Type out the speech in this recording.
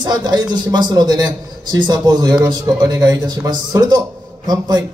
サーって合図しますのでね、シーサーポーズよろしくお願いいたします。それと乾杯。